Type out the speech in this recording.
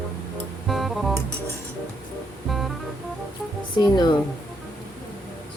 Sino?